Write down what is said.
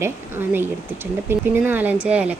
നെയ്യെടുത്തിട്ടുണ്ട്. പിന്നെ 4-5 ഏലക്ക.